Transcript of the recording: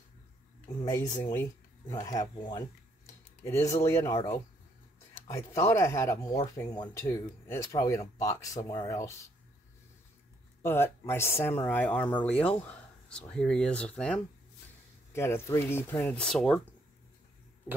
Amazingly, I have one. It is a Leonardo. I thought I had a morphing one too. It's probably in a box somewhere else. But my samurai armor Leo. So here he is with them. Got a 3D printed sword.